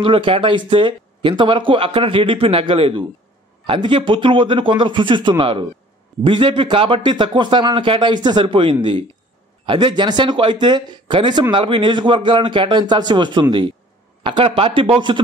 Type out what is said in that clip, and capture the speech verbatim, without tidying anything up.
కేటాయిస్తే ఇంతవరకు అక్కడ టీడీపీ నెగ్గలేదు. అందుకే పొత్తులు వద్దని కొందరు సూచిస్తున్నారు. బీజేపీ కాబట్టి తక్కువ స్థానాలను కేటాయిస్తే సరిపోయింది. అదే జనసేనకు అయితే కనీసం నలభై నియోజకవర్గాలను కేటాయించాల్సి వస్తుంది. అక్కడ పార్టీ భవిష్యత్తు.